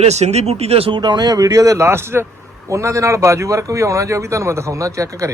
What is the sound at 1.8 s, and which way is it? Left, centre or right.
A man's voice, right.